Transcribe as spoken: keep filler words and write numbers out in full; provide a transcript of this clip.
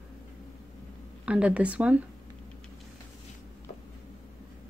Under this one.